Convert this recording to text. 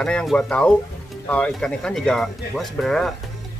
Karena yang gua tahu ikan-ikan juga gua sebenarnya.